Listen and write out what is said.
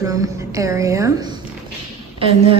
Area. And then